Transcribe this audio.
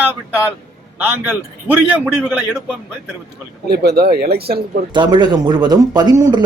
விட்டால் நாங்கள் உரிய முடிவுகளை எடுப்போம் என்பதை தெரிவித்துக் கொள்கிறோம். இல்ல, இப்ப இந்த எலெக்ஷன் தமிழகம் முழுவதும் 13.